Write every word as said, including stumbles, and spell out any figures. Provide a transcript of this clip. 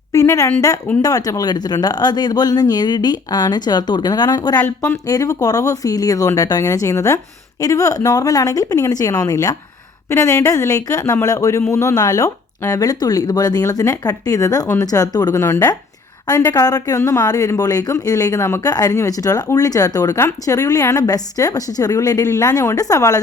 പിന്നെ രണ്ട് ഉണ്ട വറ്റമുളക് എടുത്തിട്ടുണ്ട്. അത് ഇതുപോലെ ഒന്ന് ഞെരടി ആണ് ചേർത്ത് കൊടുക്കുന്നത്. കാരണം ഒരല്പം എരിവ് കുറവ് ഫീൽ ചെയ്തതുകൊണ്ട് കേട്ടോ ഇങ്ങനെ ചെയ്യുന്നത്. എരിവ് നോർമലാണെങ്കിൽ പിന്നെ ഇങ്ങനെ ചെയ്യണമെന്നില്ല. പിന്നെ അതേണ്ട ഇതിലേക്ക് നമ്മൾ ഒരു മൂന്നോ നാലോ വെളുത്തുള്ളി ഇതുപോലെ നീളത്തിന് കട്ട് ചെയ്തത് ഒന്ന് ചേർത്ത് കൊടുക്കുന്നുണ്ട്. അതിന്റെ കളറൊക്കെ ഒന്ന് മാറി വരുമ്പോഴേക്കും ഇതിലേക്ക് നമുക്ക് അരിഞ്ഞു വെച്ചിട്ടുള്ള ഉള്ളി ചേർത്ത് കൊടുക്കാം. ചെറിയുള്ളിയാണ് ബെസ്റ്റ്. പക്ഷേ ചെറിയുള്ളി എന്റെ കയ്യിൽ ഇല്ലാഞ്ഞതുകൊണ്ട് സവാള.